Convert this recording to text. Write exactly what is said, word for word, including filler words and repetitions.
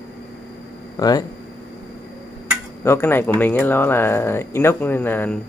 Đấy. Do cái này của mình ấy, nó là inox nên là.